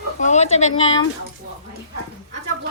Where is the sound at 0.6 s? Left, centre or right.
Left.